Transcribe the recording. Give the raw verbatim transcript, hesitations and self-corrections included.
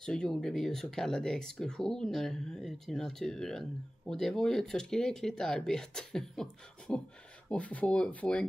Så gjorde vi ju så kallade exkursioner ut i naturen. Och det var ju ett förskräckligt arbete att få, få en.